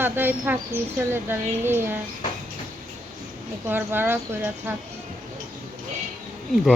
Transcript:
আদায় থাকি, ছেলেটারে নিয়ে ঘর ভাড়া করে থাকি।